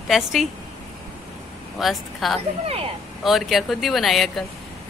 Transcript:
Tasty मस्त खा। और क्या, खुद ही बनाया कल।